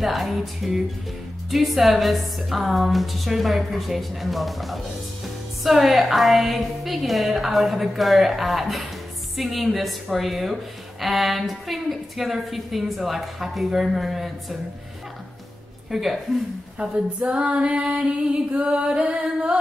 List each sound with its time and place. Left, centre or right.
0.0 s a woman's voice: centre
15.9 s a woman's voice: centre
16.7 s female singing: centre